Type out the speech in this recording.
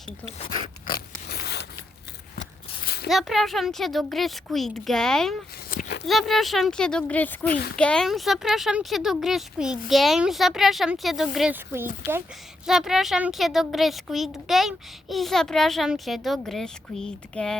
Zapraszam cię do gry Squid Game. Zapraszam cię do gry Squid Game. Zapraszam cię do gry Squid Game. Zapraszam cię do gry Squid Game. Zapraszam cię do gry Squid Game i zapraszam cię do gry Squid Game.